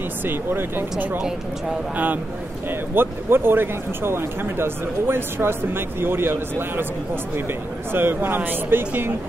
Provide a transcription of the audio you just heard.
AGC, auto gain control. Gain control, right. What auto gain control on a camera does is it always tries to make the audio as loud as it can possibly be. So when I'm speaking,